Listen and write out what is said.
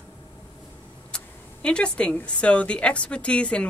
Interesting. So the expertise in